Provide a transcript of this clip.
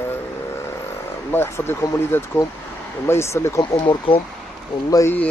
الله يحفظ لكم وليداتكم، والله ييسر لكم أموركم، والله.